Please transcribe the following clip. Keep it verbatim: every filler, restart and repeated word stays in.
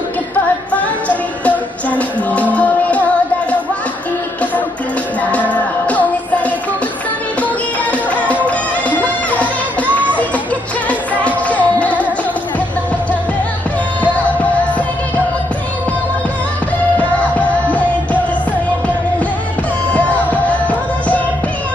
Looking for fun, 잠이 또 잤니? 오히려 다가와 이미 계산 끝나. 공해상의 보물선을 보기라도 한데 시작해 transaction. 좀 감당 못할 level. 세계가 못해 나와 level. 내 곁에서 약간의 level. 보다시피.